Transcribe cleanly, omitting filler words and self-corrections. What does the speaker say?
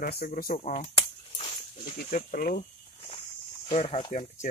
Rasa gerusuk, oh. Jadi kita perlu perhatian kecil.